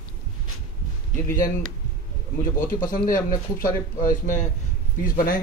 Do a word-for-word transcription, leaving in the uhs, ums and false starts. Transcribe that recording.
ये डिज़ाइन मुझे बहुत ही पसंद है। हमने खूब सारे इसमें पीस बनाए।